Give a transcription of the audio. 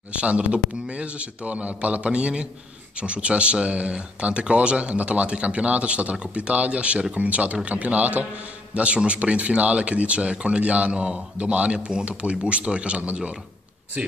Alessandro, dopo un mese si torna al Palapanini, sono successe tante cose, è andato avanti il campionato, c'è stata la Coppa Italia, si è ricominciato il campionato, adesso uno sprint finale che dice Conegliano domani appunto, poi Busto e Casalmaggiore. Sì,